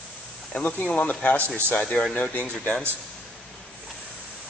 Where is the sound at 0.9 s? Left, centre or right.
Left.